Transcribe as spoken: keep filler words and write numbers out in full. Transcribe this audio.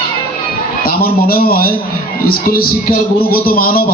তা আমার মনে হয় স্কুলের শিক্ষার গুণগত মানও।